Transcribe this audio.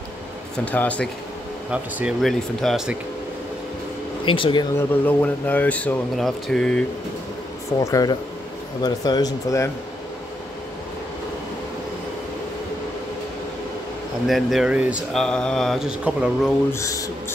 Fantastic. I have to say, really fantastic. Inks are getting a little bit low in it now, so I'm going to have to fork out about 1,000 for them. And then there is just a couple of rolls.